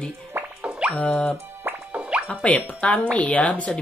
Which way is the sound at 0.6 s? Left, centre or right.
Right.